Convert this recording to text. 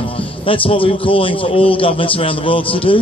That's what we were calling for all governments around the world to do.